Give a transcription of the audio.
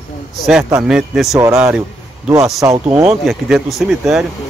Certamente nesse horário do assalto ontem, aqui dentro do cemitério.